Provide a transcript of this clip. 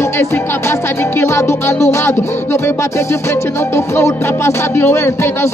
Esse cabaço aniquilado, anulado. Não vem bater de frente não, teu flow ultrapassado. E eu entrei na